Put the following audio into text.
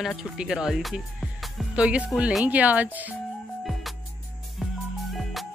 मैंने छुट्टी करा दी थी, तो ये स्कूल नहीं गया आज।